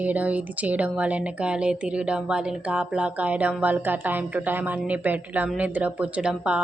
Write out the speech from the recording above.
ఇది చేయడం, వాళ్ళ వెనకాలే తిరగడం, వాళ్ళని కాపలా కాయడం, వాళ్ళకి ఆ time to time అన్నీ పెట్టడం, నిద్రపుచ్చడం.